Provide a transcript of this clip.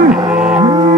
(no speech)